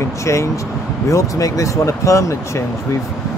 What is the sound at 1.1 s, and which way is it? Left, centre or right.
Speech, left.